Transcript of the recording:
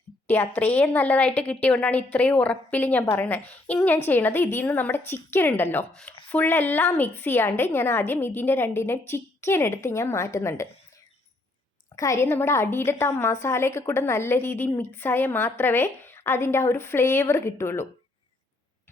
അത്രയും നല്ലതായിട്ട് കിട്ടിയതുകൊണ്ടാണ് ഇത്രയും ഉറപ്പിൽ ഞാൻ പറയണത്. ഇനി ഞാൻ ചെയ്യണത്, ഇതിൽ നിന്ന് നമ്മുടെ ചിക്കൻ ഉണ്ടല്ലോ, ഫുള്ളെല്ലാം മിക്സ് ചെയ്യാണ്ട് ഞാൻ ആദ്യം ഇതിന്റെ രണ്ടിന്റെയും ചിക്കൻ എടുത്ത് ഞാൻ മാറ്റുന്നുണ്ട്. കാര്യം നമ്മുടെ അടിയിലത്തെ ആ മസാലയൊക്കെ കൂടെ നല്ല രീതിയിൽ മിക്സായാൽ മാത്രമേ അതിന്റെ ആ ഒരു ഫ്ലേവർ കിട്ടുള്ളൂ.